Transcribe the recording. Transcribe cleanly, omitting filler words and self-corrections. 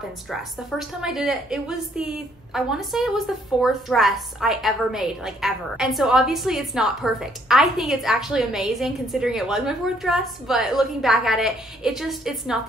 Dress. The first time I did it, it was I want to say it was the fourth dress I ever made, like ever. And so obviously it's not perfect. I think it's actually amazing considering it was my fourth dress, but looking back at it, it's not the